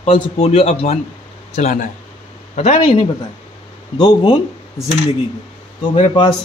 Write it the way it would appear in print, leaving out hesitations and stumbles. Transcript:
Pulse polio अभियान चलाना है। पता है नहीं? नहीं पता है। दो बूंद जिंदगी के। तो मेरे पास।